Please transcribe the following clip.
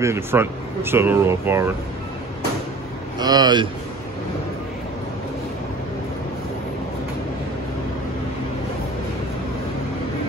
In the front, so we roll forward. Aye.